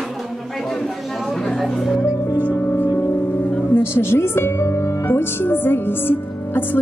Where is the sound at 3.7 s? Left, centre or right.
Left.